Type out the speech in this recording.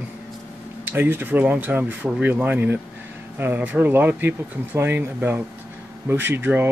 I used it for a long time before realigning it. I've heard a lot of people complain about Moshidraw